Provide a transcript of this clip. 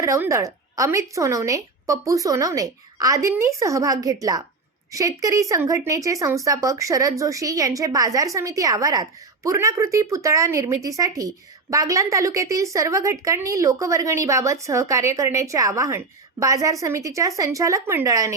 रौंदळ, अमित सोनवणे, पप्पू सोनवणे आदींनी सहभाग घेतला. शेतकरी संघटनेचे संस्थापक शरद जोशी यांचे बाजार समिती आवारात पूर्णाकृती पुतळा निर्मितीसाठी बागलाण तालुक्यातील सर्व घटकांनी लोकवर्गणीबाबत सहकार्य करण्याचे आवाहन बाजार समितीच्या संचालक मंडळाने.